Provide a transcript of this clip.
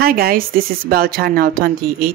Hi guys, this is Bell Channel 28.